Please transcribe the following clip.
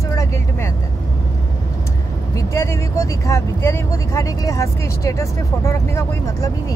बड़ा गिल्ट में आता है। विद्या देवी को दिखाने के लिए हंस के स्टेटस पे फोटो रखने का कोई मतलब ही नहीं।